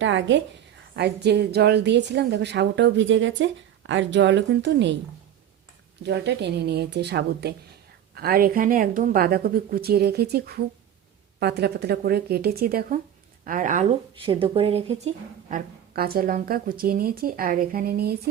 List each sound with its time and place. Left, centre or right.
0.0 s a woman's voice: right
6.0 s a woman's voice: right
14.3 s a woman's voice: right